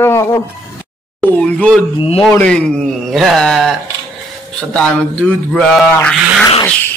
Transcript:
Ako. Good morning! Sa tayo mag-toothbrush.